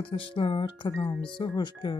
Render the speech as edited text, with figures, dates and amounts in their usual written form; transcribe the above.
Arkadaşlar, kanalımıza hoş geldiniz.